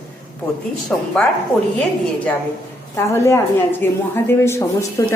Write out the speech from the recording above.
প্রতি সোমবার পরিয়ে দিয়ে যাবে। তাহলে আমি আজকে মহাদেবের সমস্তটা।